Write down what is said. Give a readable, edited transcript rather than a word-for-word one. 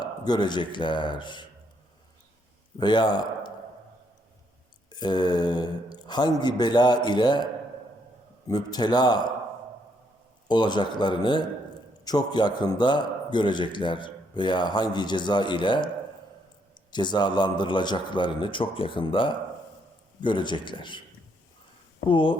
Görecekler. Veya hangi bela ile müptela olacaklarını çok yakında görecekler veya hangi ceza ile cezalandırılacaklarını çok yakında görecekler. Bu.